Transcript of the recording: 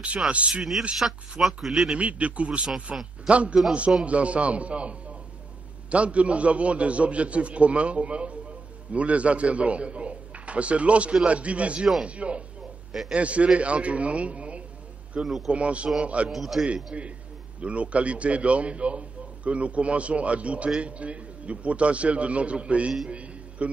À s'unir chaque fois que l'ennemi découvre son front. Tant que nous sommes ensemble, tant que nous avons des objectifs communs, nous les atteindrons. Mais c'est lorsque la division est insérée entre nous que nous commençons à douter de nos qualités d'hommes, que nous commençons à douter du potentiel de notre pays.